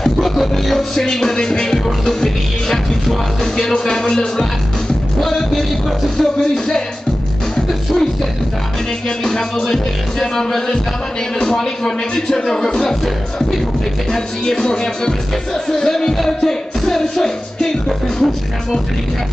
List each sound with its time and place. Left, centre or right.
0.0 s music: centre
0.9 s music: centre
5.2 s music: centre
6.4 s music: left
9.2 s music: centre
12.8 s music: centre